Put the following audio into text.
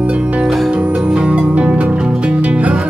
(no speech)